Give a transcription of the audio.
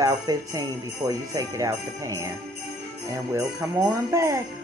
About 15 before you take it out the pan. And we'll come on back.